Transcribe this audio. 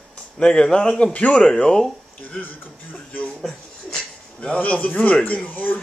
Nigga, not a computer, yo. It is a computer, yo. Not a computer. Fucking hard.